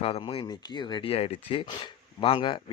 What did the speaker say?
சாதமும் இன்றைக்கி ரெடி ஆகிடுச்சு. வாங்க.